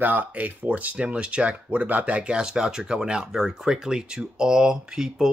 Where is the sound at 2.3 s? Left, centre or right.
Centre.